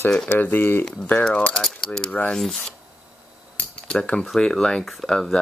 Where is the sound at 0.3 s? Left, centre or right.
Left.